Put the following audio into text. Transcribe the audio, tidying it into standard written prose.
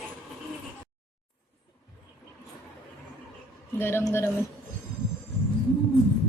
गरम गरम आहे.